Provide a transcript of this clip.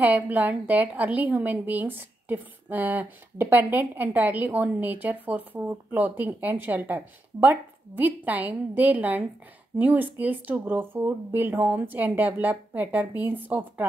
Have learned that early human beings depended entirely on nature for food, clothing and shelter. But with time, they learned new skills to grow food, build homes and develop better means of